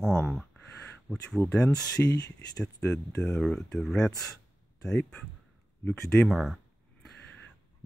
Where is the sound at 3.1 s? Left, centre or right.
Centre.